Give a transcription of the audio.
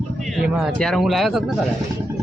એમાં ત્યારે હું લાવ્યો હતો કે નતો લાવ્યો?